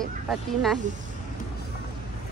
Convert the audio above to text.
Patinaje.